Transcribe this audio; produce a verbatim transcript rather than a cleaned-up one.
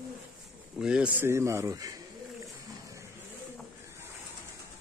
ويا السي معروف.